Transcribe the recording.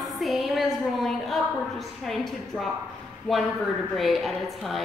Same as rolling up, we're just trying to drop one vertebrae at a time.